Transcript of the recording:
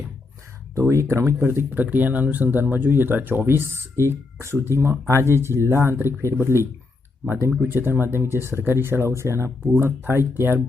તો એ ક્રમિક ભરતી પ્રક્રિયાના અનુસંધાનમાં જોઈએ તો આ 24/1 સુધીમાં આ જે જિલ્લા આંતરિક ફેરબદલી માધ્યમિક, ઉચ્ચતર માધ્યમિક જે સરકારી શાળાઓ છે એના પૂર્ણ થાય ત્યાર.